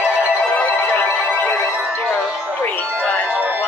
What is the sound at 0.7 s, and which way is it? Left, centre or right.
Music, left.